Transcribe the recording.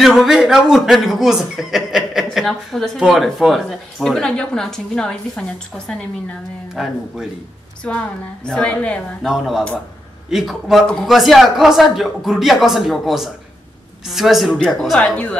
Bobe, na unanifukuza. Tunakufukuza sisi. Pole, pole, pole. Hivi unajua kuna watu wengine hawawezi fanya tukosane mimi na wewe. Ah, ni ukweli. Siwaona, siwaelewa. Naona baba. Iko kukosea kosa ndio kurudia kosa ndio kosa. Siwezi rudia kosa. Wajua.